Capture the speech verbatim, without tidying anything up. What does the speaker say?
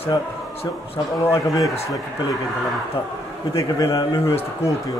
Sä, sä, sä oot ollut aika viekas sillä pelikentällä, mutta mitenkä vielä lyhyesti Kuutio?